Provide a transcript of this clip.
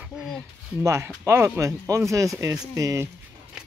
Sí. Va, vamos pues, entonces.